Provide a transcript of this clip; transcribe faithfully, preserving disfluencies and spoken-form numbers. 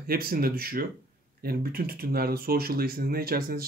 Hepsinde düşüyor. Yani bütün tütünlerde, social'da içseniz ne içerseniz.